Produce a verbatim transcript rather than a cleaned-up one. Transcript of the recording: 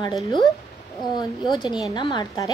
ಮಾಡಲು ಯೋಜನೆಯನ್ನು ಮಾಡ್ತಾರೆ.